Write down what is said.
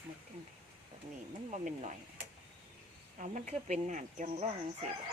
หมดจั่งใดแบบนี้มันบ่แม่นหน่อย เอามันคือเป็นน้ำจองร่องจั่งซี้บ่